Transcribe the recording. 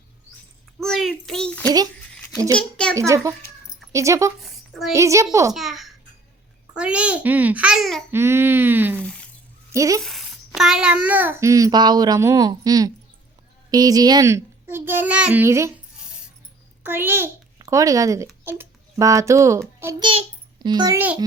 ఇది ఇది చెప్పు, ఇది చెప్పు, ఇది చెప్పు, ఇది చెప్పు. ఇది? పావురము. పావురము. పీజియన్. ఇది? కోడి కాదు, ఇది బాతు.